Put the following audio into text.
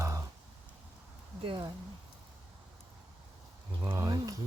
Ідеально. Вау, який.